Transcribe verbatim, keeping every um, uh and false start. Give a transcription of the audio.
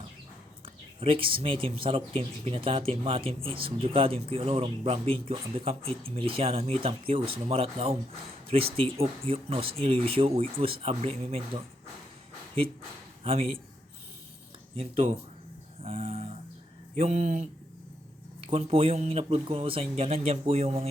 Rex Metim Saloktim Ipinatatim Matim It Subjukatim Kiolorum Brambincho Abikam It Emilisiana Mitam Kius Lumarat Laom Tristi Up Yuknos Ilio Uy Us Abre Memento Hit Ami. Yun to. Uh, yung kung po yung in-upload ko sa inyo, nandyan po yung mga.